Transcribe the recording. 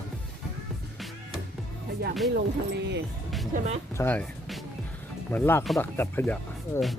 ขยะไม่ลงทะเล ใช่ไหม ใช่ เหมือนลากเขาดักจับขยะ เออ